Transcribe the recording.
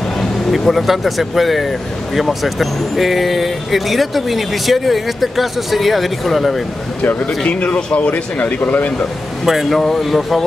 Y por lo tanto se puede, digamos, el directo beneficiario en este caso sería Agrícola La Venta. ¿Quiénes los favorecen Agrícola La Venta? Bueno, los